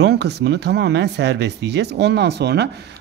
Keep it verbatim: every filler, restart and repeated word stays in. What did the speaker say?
Drone kısmını tamamen serbestleyeceğiz. Ondan sonra